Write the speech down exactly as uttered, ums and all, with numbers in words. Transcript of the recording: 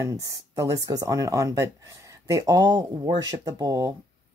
the list goes on and on, but they all worship the bull.